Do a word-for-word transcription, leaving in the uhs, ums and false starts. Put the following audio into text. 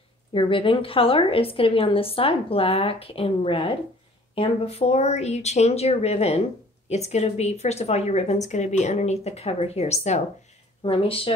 Your ribbon color is gonna be on this side, black and red. And before you change your ribbon, it's gonna be, first of all, your ribbon's gonna be underneath the cover here. So let me show.